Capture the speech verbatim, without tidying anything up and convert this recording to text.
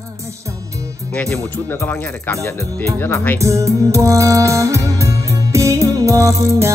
Nghe thêm một chút nữa các bác nhé, để cảm nhận được tiếng rất là hay. Tiếng ngọt.